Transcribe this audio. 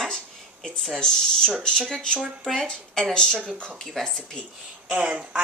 It's a sugared shortbread and a sugar cookie recipe. And